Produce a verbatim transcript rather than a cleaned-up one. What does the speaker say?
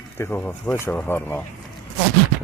Тихого вечора, гарного.